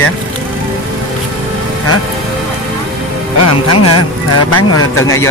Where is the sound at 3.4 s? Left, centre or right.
Left.